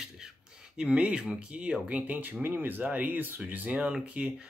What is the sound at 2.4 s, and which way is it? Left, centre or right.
Speech, right.